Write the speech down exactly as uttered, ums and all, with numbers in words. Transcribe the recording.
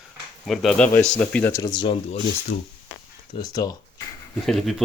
Morda, dawaj jeszcze napinacz rozrządu, on jest tu. To jest to. Najlepiej.